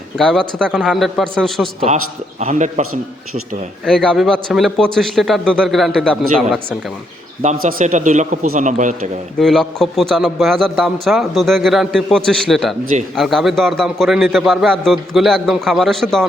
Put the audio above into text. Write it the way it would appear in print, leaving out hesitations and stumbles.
গাই বাচ্চা তো এখন 100% সুস্থ। 100% সুস্থ ভাই। এই গাভী বাচ্চা মিলে 25 লিটার দুধের গ্যারান্টি দিয়ে আপনি দাম রাখছেন কেমন? দাম চাচ্ছে এটা 2,95,000 টাকা ভাই। 2,95,000 দাম চা, দুধের গ্যারান্টি 25 লিটার। জি। আর গাভী দরদাম করে নিতে পারবে, আর দুধগুলো একদম খামার এসে দহন।